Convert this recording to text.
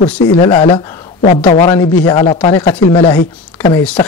الكرسي إلى الأعلى والدوران به على طريقة الملاهي. كما يستخدم.